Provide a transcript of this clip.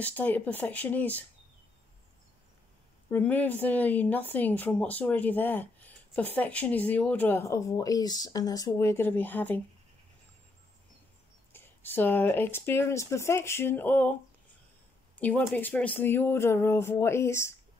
State of perfection is. Remove the nothing from what's already there. Perfection is the order of what is, and that's what we're going to be having. So experience perfection, or you won't be experiencing the order of what is.